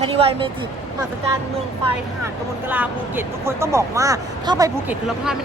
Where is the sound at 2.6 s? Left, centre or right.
Centre.